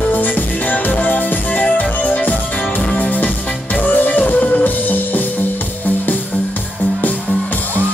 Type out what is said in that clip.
(no speech)